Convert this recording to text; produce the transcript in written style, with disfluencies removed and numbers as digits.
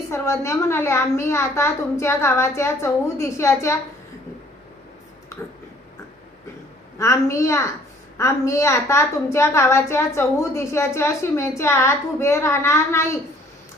सर्वज्ञ म्हणाले, आम्ही आता तुमच्या गावाच्या चहू दिशाच्या सीमेच्या आत उभे राहणार नाही.